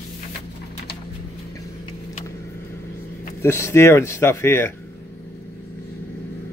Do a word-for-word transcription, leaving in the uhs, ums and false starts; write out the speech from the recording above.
This steering stuff here.